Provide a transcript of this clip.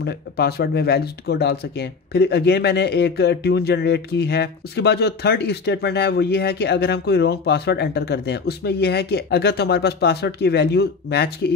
Password में values को डाल सकें। फिर अगेन मैंने एक ट्यून जनरेट की है। उसके बाद जो third if statement है वो ये है कि अगर हम कोई wrong password enter करते हैं, उसमें यह है कि अगर तो हमारे पास पासवर्ड की वैल्यू मैच के।